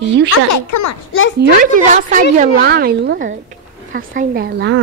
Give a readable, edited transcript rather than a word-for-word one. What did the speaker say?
You shut. Okay, come on. Let's Yours is outside your line. Look. It's outside that line.